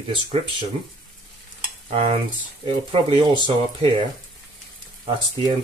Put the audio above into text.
Description, and it'll probably also appear at the end.